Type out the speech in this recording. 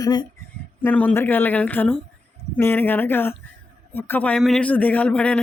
నేను ముందరికి వెళ్ళగలుగుతాను. నేను కనుక ఒక్క 5 మినిట్స్ దిగాలు పడాను.